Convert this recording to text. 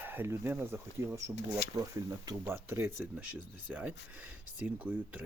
Людина захотіла, щоб була профільна труба 30 на 60 стінкою 3.